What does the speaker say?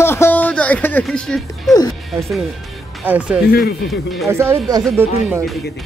जाएगा जाएगा, शिट। ऐसे नहीं, ऐसे ऐसे, अरे ऐसे 2-3 बार।